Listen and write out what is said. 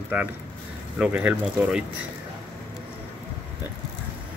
Lo que es el motor, ¿oíste?